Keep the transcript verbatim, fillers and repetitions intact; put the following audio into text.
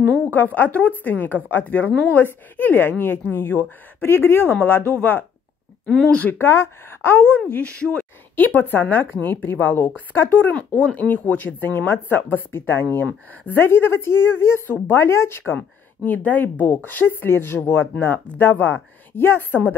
Внуков, от родственников отвернулась, или они от нее. Пригрела молодого мужика, а он еще и пацана к ней приволок, с которым он не хочет заниматься воспитанием. Завидовать ее весу, болячкам? Не дай бог, шесть лет живу одна, вдова. Я самодостаточна.